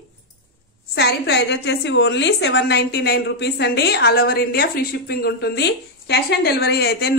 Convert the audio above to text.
Sari price వచ్చేసి only 799 rupees అండి. All over India free shipping ఉంటుంది. Cash on delivery అయితే.